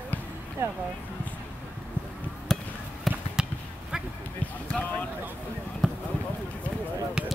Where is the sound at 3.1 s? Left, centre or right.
Centre.